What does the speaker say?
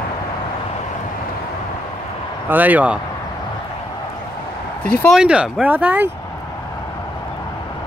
Oh, there you are. Did you find them? Where are they?